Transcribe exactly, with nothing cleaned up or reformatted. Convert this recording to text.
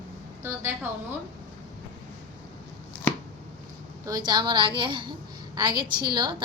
তো দেখাও নূর। তো ওই যে আমার আগে আগে ছিল।